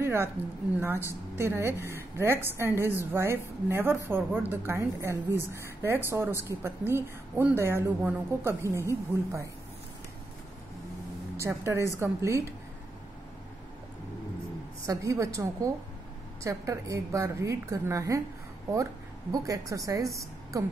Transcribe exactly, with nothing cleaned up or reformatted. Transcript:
रात नाचते रहे। Rex and his wife never forgot the kind elves. Racks और उसकी पत्नी उन दयालु बौनों को कभी नहीं भूल पाए। Chapter is complete. सभी बच्चों को चैप्टर एक बार रीड करना है और बुक एक्सरसाइज।